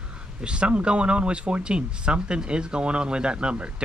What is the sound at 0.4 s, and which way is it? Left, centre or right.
Speech, right.